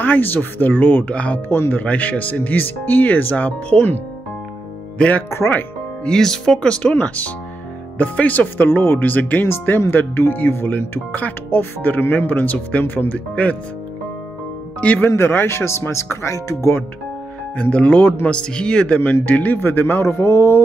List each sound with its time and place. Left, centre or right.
0.0 s speech: left
1.5 s speech: left
4.9 s speech: centre
6.7 s speech: left
15.0 s speech: left
17.6 s speech: left
19.2 s speech: left